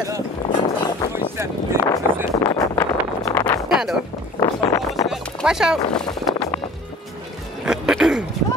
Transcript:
Handle. Watch out.